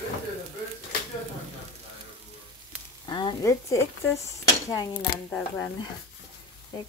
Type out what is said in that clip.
아, 멸치 액젓 향이 난다고 하네.